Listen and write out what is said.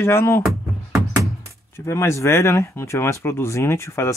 Já não tiver mais velha, né? Não tiver mais produzindo, a gente faz a